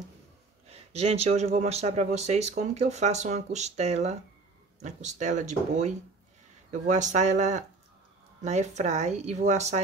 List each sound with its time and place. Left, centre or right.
0.7 s speech: right